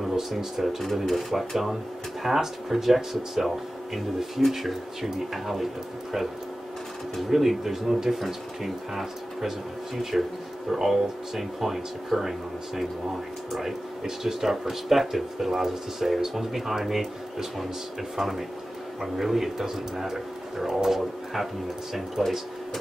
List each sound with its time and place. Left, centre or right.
0.0 s a sound: centre
0.6 s speech: centre
7.2 s speech: centre
22.2 s speech: centre